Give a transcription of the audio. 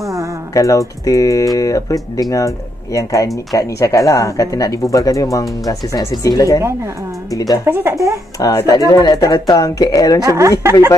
Kalau kita apa dengar yang Kak Ni cakap lah, kata nak dibubarkan tu memang rasa sangat sedih lah kan. Bila dah Lepas ni tak ada eh. Tak ada dah nak datang-datang KL macam ni pagi-pagi.